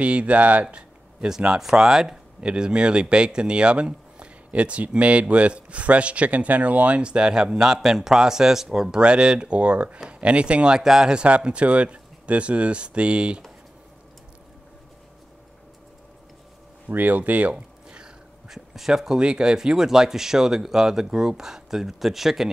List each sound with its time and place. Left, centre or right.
0.0 s speech: right
16.9 s a sound: right; by 18.6 s centre
18.8 s speech: centre